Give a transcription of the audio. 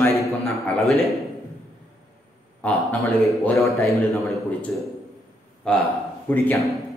ആയിരിക്കുന്ന അളവിൽ നമ്മൾ ഓരോ ടൈമിൽ നമ്മൾ കുടിക്കണം.